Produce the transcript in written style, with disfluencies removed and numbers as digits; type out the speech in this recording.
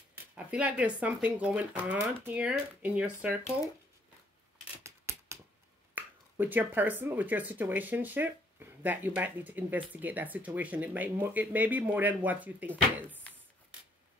I feel like there's something going on here in your circle with your person, with your situationship, that you might need to investigate that situation. It may be more than what you think it is.